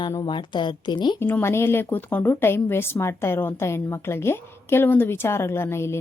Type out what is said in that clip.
ನಾನು ಮಾಡ್ತಾ ಇರ್ತೀನಿ. ಇನ್ನು ಮನೆಯಲ್ಲೇ ಕೂತ್ಕೊಂಡು ಟೈಮ್ ವೇಸ್ಟ್ ಮಾಡ್ತಾ ಇರುವಂಥ ಹೆಣ್ಮಕ್ಳಿಗೆ ಕೆಲವೊಂದು ವಿಚಾರಗಳನ್ನು ಇಲ್ಲಿ.